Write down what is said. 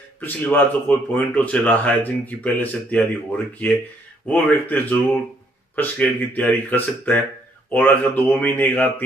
पिछली बार जो कोई पॉइंटों से रहा है, जिनकी पहले से तैयारी हो रखी है, वो व्यक्ति जरूर फर्स्ट ग्रेड की तैयारी कर सकता है। और अगर 2 महीने का,